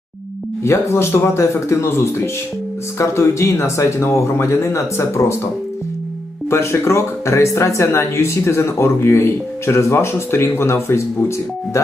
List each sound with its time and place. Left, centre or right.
0.7 s speech: left
6.5 s speech: left